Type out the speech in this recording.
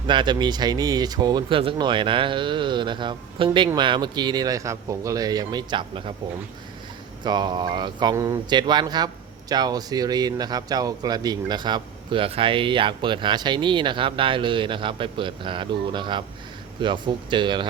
น่าจะมี shiny โชว์เพื่อนๆสักหน่อยนะเออนะครับ เพิ่งเด้งมาเมื่อกี้นี้เลยครับ ผมก็เลยยังไม่จับนะครับผม ก็กล่อง7วันครับ เจ้าซีรีนนะครับ เจ้ากระดิ่งนะครับเผื่อใครอยากเปิดหา shiny นะครับ ได้เลยนะครับ ไปเปิดหาดูนะครับเผื่อฟลุกเจอนะครับ